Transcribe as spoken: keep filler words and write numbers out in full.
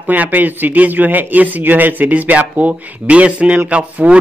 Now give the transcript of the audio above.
आपको यहाँ पे सिटीज जो है इस जो है सिटीज पे आपको B S N L का फोर।